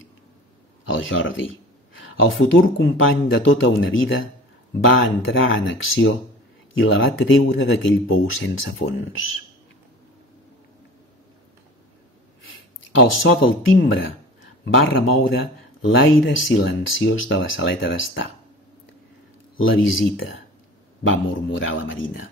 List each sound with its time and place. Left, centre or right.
0.8 s speech: left
13.2 s speech: left
19.6 s speech: left